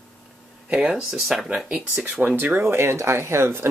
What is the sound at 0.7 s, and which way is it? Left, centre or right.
Speech, centre.